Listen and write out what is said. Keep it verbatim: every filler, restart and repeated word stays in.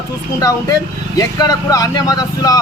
చూసుకుంటా ఉంటే ఎక్కడ కూడా అన్య మతస్థుల.